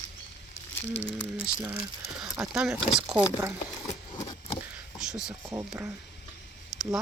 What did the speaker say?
Не знаю. А там якась кобра. Що за кобра?